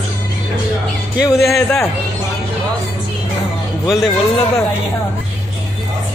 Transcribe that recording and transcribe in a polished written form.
के हुँदैछ यता? बोल्दै बोल्नु न त।